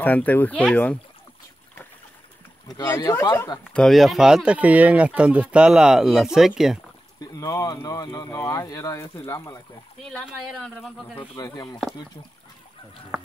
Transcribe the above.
Bastante huiscoyón. Todavía falta. Todavía falta que lleguen hasta donde está la sequía. Sí, no hay, era ese lama la que. Sí, lama era don Ramón, porque nosotros decíamos chucho.